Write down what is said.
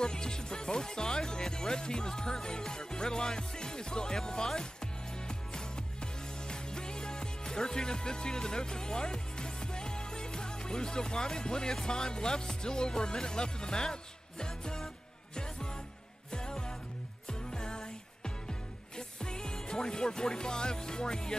Repetition from both sides, and red team is currently, or Red Alliance team is still amplified. 13 and 15 of the notes required. Blue still climbing, plenty of time left, still over a minute left in the match. 24-45, scoring yet.